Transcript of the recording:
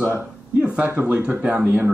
He effectively took down the